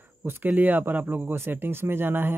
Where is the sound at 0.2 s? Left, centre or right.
Right.